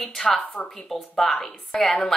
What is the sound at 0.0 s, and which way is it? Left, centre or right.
A woman's voice, centre.